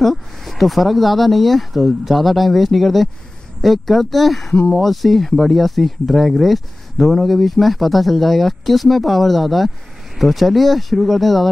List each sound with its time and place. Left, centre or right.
0.0 s speech: centre
4.5 s speech: centre
4.7 s speech: centre